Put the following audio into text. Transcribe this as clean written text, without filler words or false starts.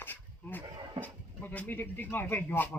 บ่จะมีเด็กน้อยไปหยอก